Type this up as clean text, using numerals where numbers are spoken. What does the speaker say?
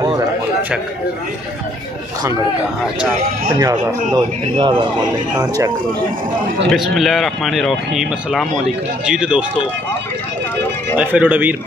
Check खंगड़ का। हाँ, 50,000। लो जी, 50,000 मुल है। हाँ, चेक करो जी। बिस्मिल्लाहिर्रहमानिर्रहीम, अस्सलाम वालेकुम जी। ते दोस्तों, मैं फिर वीर।